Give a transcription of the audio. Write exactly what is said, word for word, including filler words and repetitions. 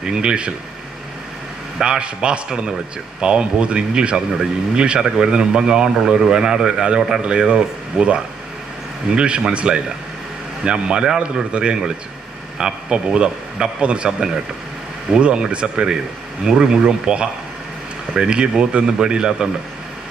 ഇംഗ്ലീഷിൽ dash bastard എന്ന് വിളിച്ച്. പാവം ഭൂതത്തിന് ഇംഗ്ലീഷ് അറിഞ്ഞൂടെ. ഇംഗ്ലീഷുകാരൊക്കെ വരുന്നതിന് മുമ്പെങ്ങാണ്ടുള്ള ഒരു വേണാട് രാജകൊട്ടാരത്തിലെ ഏതോ ഭൂത, ഇംഗ്ലീഷ് മനസ്സിലായില്ല. ഞാൻ മലയാളത്തിലൊരു തെറിയം വിളിച്ചു. അപ്പം ഭൂതം ഡപ്പെന്നൊരു ശബ്ദം കേട്ടു. ഭൂതം അങ്ങ് ഡിസപ്പിയർ ചെയ്തു. മുറി മുഴുവൻ പുക. അപ്പോൾ എനിക്ക് ഭൂതത്തൊന്നും പേടിയില്ലാത്തതുകൊണ്ട്.